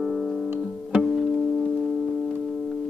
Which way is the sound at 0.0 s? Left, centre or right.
Centre.